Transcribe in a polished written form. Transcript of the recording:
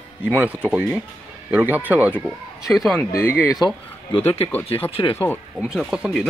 이만했었죠. 거의 여러 개 합쳐가지고 최소한 4개에서 8개까지 합치를 해서 엄청나 컸었는데.